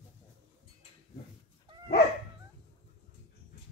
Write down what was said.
(no speech)